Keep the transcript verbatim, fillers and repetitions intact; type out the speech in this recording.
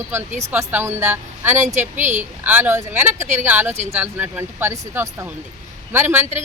ప్రభుత్వం తీసుకొస్తా ఉందా అని అని చెప్పి ఆలోచన వెనక్కి తిరిగి ఆలోచించాల్సినటువంటి పరిస్థితి వస్తూ ఉంది. మరి మంత్రి.